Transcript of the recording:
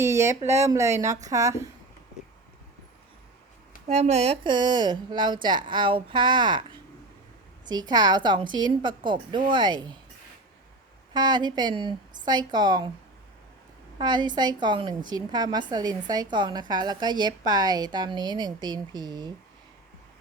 เย็บเริ่มเลยนะคะ เริ่มเลยก็คือเราจะเอาผ้า สีขาว2ชิ้นประกบด้วย ผ้าที่เป็นไส้กรอง ผ้าที่ไส้กรอง1ชิ้นผ้ามัสลินไส้กรองนะคะ แล้วก็เย็บไปตามนี้1ตีนผี